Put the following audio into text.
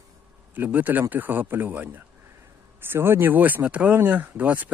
Любителям тихого полювання. Сьогодні 8 травня, 25.